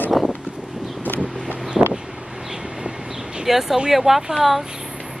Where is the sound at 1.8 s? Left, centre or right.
Right.